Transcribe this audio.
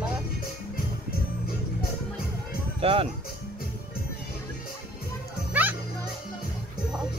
Chan.